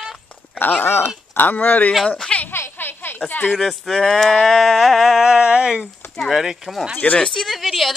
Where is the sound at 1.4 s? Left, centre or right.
Left.